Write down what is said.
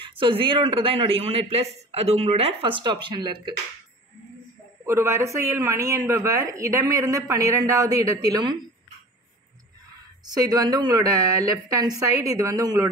So 0ன்றது தான் என்னோட unit place. அது உங்களோட ஃபஸ்ட் ஆப்ஷனில் இருக்குது. ஒரு வரிசையில் மணி என்பவர் இடமிருந்து 12வது இடத்திலும், ஸோ இது வந்து உங்களோட left hand side, இது வந்து உங்களோட.